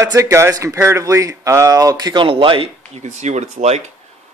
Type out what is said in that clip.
That's it, guys. Comparatively, I'll kick on a light. You can see what it's like.